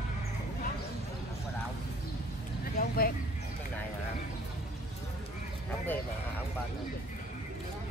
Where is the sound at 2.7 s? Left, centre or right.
Left.